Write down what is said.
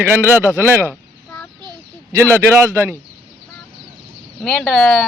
ठिकाणी राहत असेल नाही का? जिल्हा ते राजधानी. मेंढर.